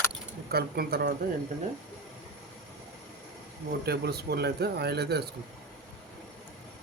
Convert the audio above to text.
కలుపుకున్న తర్వాత వెంటనే 3 టేబుల్ స్పూన్లు అయితే ఆయిల్ అయితే వేసుకుంటాం.